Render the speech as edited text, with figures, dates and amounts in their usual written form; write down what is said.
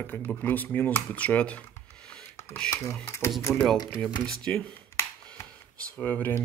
Как бы плюс-минус бюджет еще позволял приобрести в свое время.